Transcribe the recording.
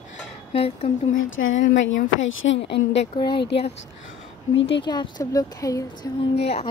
Welcome to my channel Maryam fashion and decor ideas. उम्मीद है कि आप सब लोग खैरियत से होंगे।